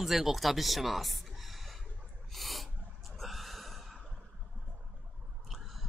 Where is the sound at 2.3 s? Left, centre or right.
Centre.